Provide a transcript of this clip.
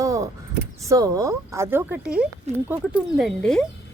So అదొకటి. ఇంకొకటి ఉందండి.